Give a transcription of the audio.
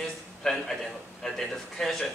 Plant identification.